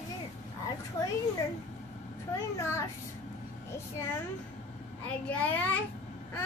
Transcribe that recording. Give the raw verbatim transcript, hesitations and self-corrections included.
A three, three knots, a.